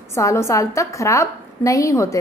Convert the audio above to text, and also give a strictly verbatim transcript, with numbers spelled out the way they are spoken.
सालों साल तक खराब नहीं होते।